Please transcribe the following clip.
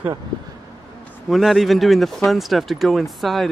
We're not even doing the fun stuff to go inside.